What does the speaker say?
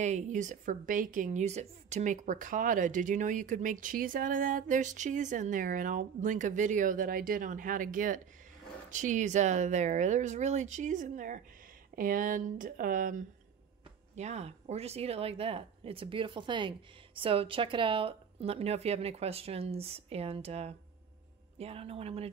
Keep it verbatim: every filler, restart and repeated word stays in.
Use it for baking, use it to make ricotta. Did you know you could make cheese out of that? There's cheese in there, and I'll link a video that I did on how to get cheese out of there. There's really cheese in there. And, um, yeah, or just eat it like that. It's a beautiful thing. So check it out. Let me know if you have any questions. And, uh, yeah, I don't know what I'm gonna